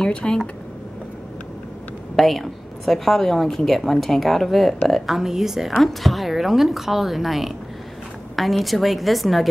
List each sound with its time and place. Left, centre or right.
0.1 s speech: centre
2.1 s a woman's voice: centre
5.1 s a woman's voice: centre